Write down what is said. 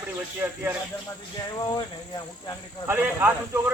આપણી વચ્ચે અત્યારે ખાલી એક હાથ ઊંચો કરો.